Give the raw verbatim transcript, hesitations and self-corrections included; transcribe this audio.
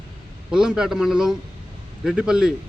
పుల్లంపేట మండలం రెడ్డిపల్లి.